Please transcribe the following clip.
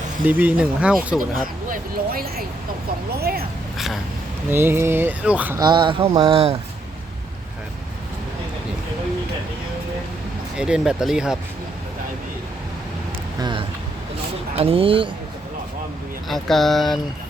DB 1560นะครับ ด้วยเป็น100ไร่ตก200อ่ะ ครับนี่ลูกค้าเข้ามาครับนี่ SN แบตเตอรี่ครับ อันนี้อาการ